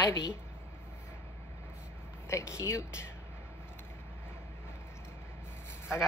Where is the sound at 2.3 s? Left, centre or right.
Left.